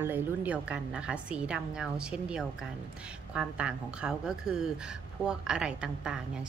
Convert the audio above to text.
เลยรุ่นเดียวกันนะคะ สีดำเงาเช่นเดียวกัน ความต่างของเขาก็คือพวกอะไหล่ต่างๆ อย่าง